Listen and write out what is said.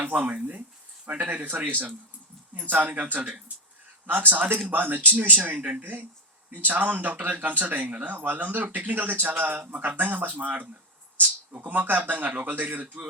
Confirm అయింది. వెంటనే refer చేశారు నాకు. నేను సార్ని కన్సల్ట్ అయ్యాను. నాకు సార్ దగ్గర బాగా నచ్చిన విషయం ఏంటంటే, నేను చాలా మంది డాక్టర్ దగ్గర కన్సల్ట్ అయ్యాను కదా, వాళ్ళందరూ టెక్నికల్గా చాలా మాకు అర్థం కాని భాష మాట్లాడుతున్నారు. ఒక మొక్క అర్థం కావట్లేదు. ఒకరి దగ్గర